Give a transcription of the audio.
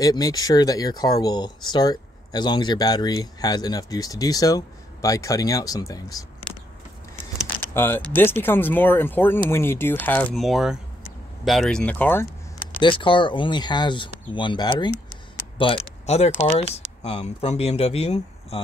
It makes sure that your car will start as long as your battery has enough juice to do so by cutting out some things. This becomes more important when you do have more batteries in the car. This car only has one battery, but other cars from BMW,